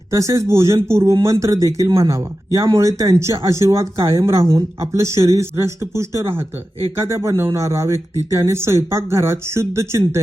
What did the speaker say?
तसेच भोजनपूर्व मंत्र देखील म्हणावा. यामुळे त्यांचे आशीर्वाद कायम राहून आपलं शरीर धष्टपुष्ट राहतं. एखाद्या बनवणारा व्यक्ती त्याने स्वयंपाकघरात शुद्ध चिंतन.